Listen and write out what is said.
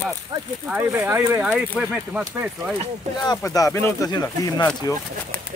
Ahí ve, ahí ve, ahí pues mete más peso, ahí. Ya, pues David no está haciendo aquí gimnasio.